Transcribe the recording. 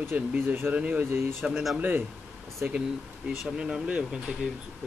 বুঝছেন, বিজয় সরণি ওই যে সামনে নামলে, সেকেন্ড এই সামনে নামলে ওখান থেকে।